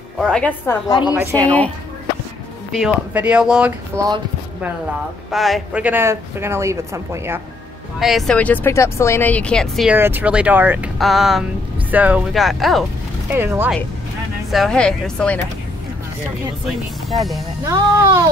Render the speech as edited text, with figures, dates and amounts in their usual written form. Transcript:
Or I guess it's not a vlog on my channel. Video log, vlog. Vlog. Bye. We're gonna leave at some point, yeah. Hey, so we just picked up Selena. You can't see her. It's really dark. So we got, oh, hey, there's a light. So hey, there's Selena. Still can't see me. God damn it. No!